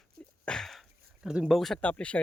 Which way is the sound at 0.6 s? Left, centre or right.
Centre.